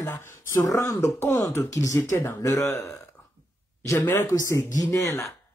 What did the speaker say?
se rendent compte qu'ils étaient dans l'erreur. J'aimerais que ces Guinéens-là